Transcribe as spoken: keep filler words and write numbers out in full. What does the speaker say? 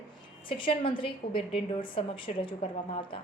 શિક્ષણ મંત્રી કુબેર ડિંડોર સમક્ષ રજૂ કરવામાં આવતા.